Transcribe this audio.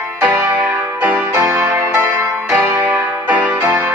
(no speech)